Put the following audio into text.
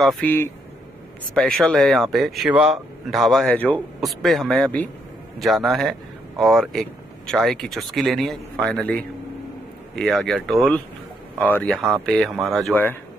काफ़ी स्पेशल है। यहाँ पे शिवा ढाबा है जो, उस पर हमें अभी जाना है और एक चाय की चुस्की लेनी है। फाइनली ये आ गया टोल और यहाँ पे हमारा जो है।